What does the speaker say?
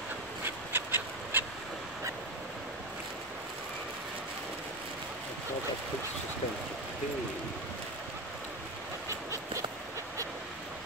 I thought that pig's just going to pee.